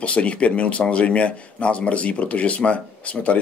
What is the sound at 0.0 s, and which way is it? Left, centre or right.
Speech, left.